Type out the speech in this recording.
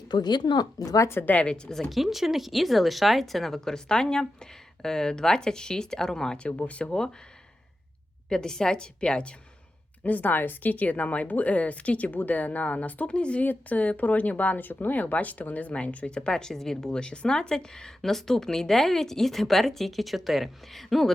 Відповідно, 29 закінчених і залишається на використання 26 ароматів, бо всього 55. Не знаю, скільки буде на наступний звіт порожніх баночок, ну, як бачите, вони зменшуються. Перший звіт було 16, наступний 9 і тепер тільки 4. Ну,